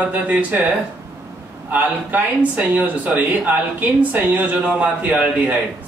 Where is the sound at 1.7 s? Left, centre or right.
Right.